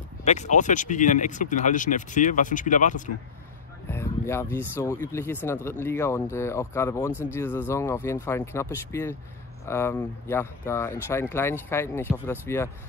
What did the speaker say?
Becks Auswärtsspiel gegen den Ex-Club, den Halleschen FC. Was für ein Spiel erwartest du? Ja, wie es so üblich ist in der dritten Liga und auch gerade bei uns in dieser Saison auf jeden Fall ein knappes Spiel. Ja, da entscheiden Kleinigkeiten. Ich hoffe, dass wir